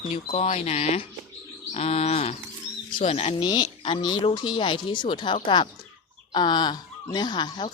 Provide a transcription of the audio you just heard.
นิ้วก้อยนะ ส่วนอันนี้ลูกที่ใหญ่ที่สุดเท่ากับ เนี่ยค่ะเท่า